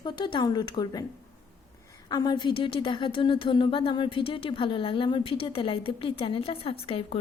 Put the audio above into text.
Download করবেন। আমার ভিডিওটি দেখার জন্য ধন্যবাদ। আমার ভিডিওটি ভালো লাগলে আমার ভিডিওতে লাইক দিয়ে প্লিজ চ্যানেলটা সাবস্ক্রাইব করবেন।